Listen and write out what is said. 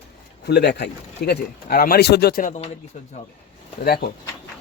খুলে দেখাই, ঠিক আছে? আর আমারই সহ্য হচ্ছে না, তোমাদের কি সহ্য হবে? তো দেখো।